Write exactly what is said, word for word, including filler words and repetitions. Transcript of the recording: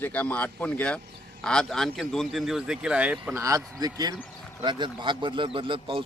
काम आटपून घ्या. आज आणखीन दोन तीन दिवस देखील आहे, पण आज देखील राज्यात भाग बदलत बदलत पाऊस.